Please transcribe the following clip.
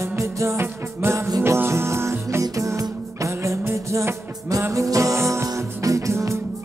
Me down, Mamy gdzieś. Ładnie tam, Ale me down, mamy gdzieś. Ładnie tam.